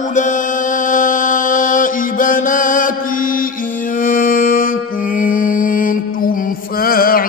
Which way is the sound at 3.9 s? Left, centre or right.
Left.